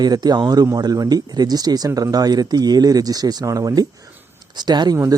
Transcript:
2006 model வண்டி. Registration 2007 ரெஜிஸ்ட்ரேஷனான வண்டி. Steering வந்து